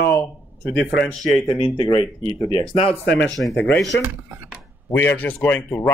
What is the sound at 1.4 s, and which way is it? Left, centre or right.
Speech, left.